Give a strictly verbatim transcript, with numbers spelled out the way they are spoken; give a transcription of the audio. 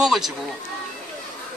억을 주고.